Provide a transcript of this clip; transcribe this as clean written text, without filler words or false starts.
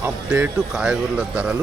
Update కాయగూరల ధరలు.